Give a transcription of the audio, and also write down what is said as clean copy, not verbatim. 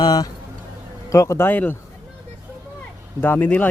Crocodile. Dami nila.